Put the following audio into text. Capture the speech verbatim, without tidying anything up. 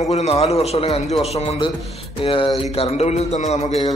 നമുക്കൊരു നാല് വർഷം അല്ലെങ്കിൽ അഞ്ച് വർഷം കൊണ്ട് ഈ കറണ്ട് ബില്ലിൽ തന്നെ നമുക്ക്.